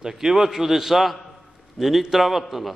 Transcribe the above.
Такива чудеса не ни трябват на нас.